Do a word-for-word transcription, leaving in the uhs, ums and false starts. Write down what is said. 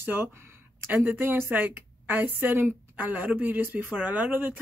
So, and the thing is, like I said in a lot of videos before, a lot of the